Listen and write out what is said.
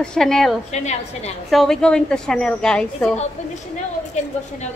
Chanel. Chanel, Chanel. So we're going to Chanel, guys. So Is it open the Chanel or we can go Chanel?